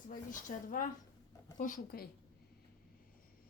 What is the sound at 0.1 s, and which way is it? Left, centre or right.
Speech, left.